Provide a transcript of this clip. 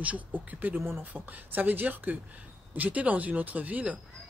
Jour occupée de mon enfant. Ça veut dire que j'étais dans une autre ville.